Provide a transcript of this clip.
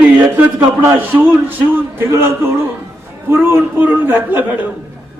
एकच कपडा शिवून शिवून, थिगळं जोडून, पुरवून पुरवून घातला मॅडम.